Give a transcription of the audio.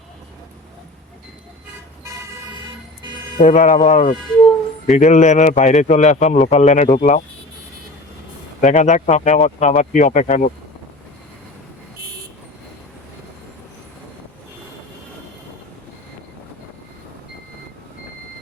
এবার আবার মিডল লেনের বাইরে চলে আসলাম, লোকাল লেনে ঢুকলাম। দেখা যাক সামনে আমার আবার কি অপেক্ষা করছে।